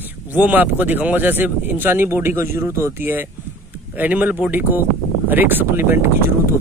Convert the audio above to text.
वो मैं आपको दिखाऊंगा। जैसे इंसानी बॉडी को ज़रूरत होती है, एनिमल बॉडी को हर एक सप्लीमेंट की ज़रूरत होती।